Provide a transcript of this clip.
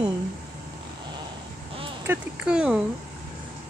Katiko.